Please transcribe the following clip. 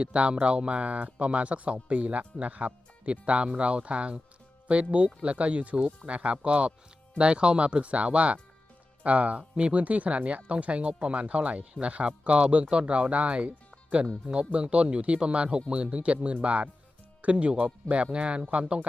ติดตามเรามาประมาณสัก 2 ปีแล้วนะครับ ติดตามเราทาง Facebook และก็ YouTube นะครับ ก็ได้เข้ามาปรึกษาว่า มีพื้นที่ขนาดนี้ต้องใช้งบประมาณเท่าไหร่นะครับ ก็เบื้องต้นเราได้เกริ่นงบเบื้องต้นอยู่ที่ประมาณ 60,000 ถึง 70,000 บาท ขึ้นอยู่กับแบบงานความต้องการ